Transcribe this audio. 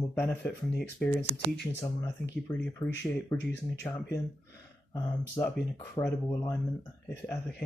Would benefit from the experience of teaching someone. I think he'd really appreciate producing a champion. So that'd be an incredible alignment if it ever came.